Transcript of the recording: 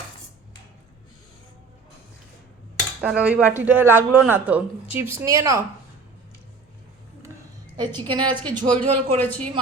তাহলে ওই বাটিটা লাগলো না তো, চিপস নিয়ে নাও। এই চিকেনের আজকে ঝোল ঝোল করেছি।